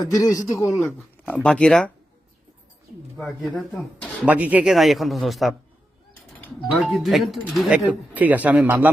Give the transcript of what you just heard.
দেরি হয়েছে তো কোন লাগবে। বাকিরা? বাকিরা তো বাকি কে কে নাই এখন পর্যন্ত স্টাফ? বাকি দুজন। ঠিক আছে, আমি মানলাম।